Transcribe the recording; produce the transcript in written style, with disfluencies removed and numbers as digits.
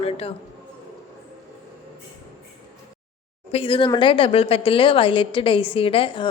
കേട്ടോ. അപ്പോൾ ഇത് നമ്മുടെ double petal violet ഡൈസിയുടെ.